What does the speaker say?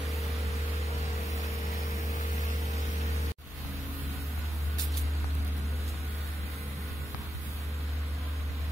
(no speech)